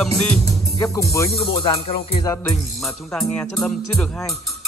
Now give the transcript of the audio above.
Âm đi ghép cùng với những cái bộ dàn karaoke gia đình mà chúng ta nghe chất âm chưa được hay.